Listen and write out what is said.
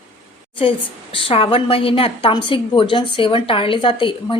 तसेच श्रावण महिन्यात तामसिक भोजन सेवन टाळले जाते.